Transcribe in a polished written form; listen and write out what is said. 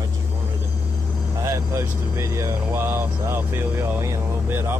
I hadn't posted a video in a while, so I'll fill y'all in a little bit. I'll